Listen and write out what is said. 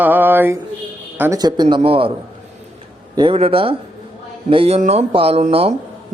అని చెప్పింది అమ్మవారు. ఏమిటట? నెయ్యున్నాం పాలున్నాం.